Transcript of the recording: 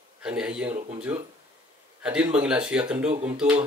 Hangne ha ïing ruh kumjuh. Hadien ba ngi la shu ïakynduh kumto.